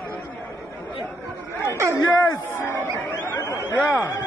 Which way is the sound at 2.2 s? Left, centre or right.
Left.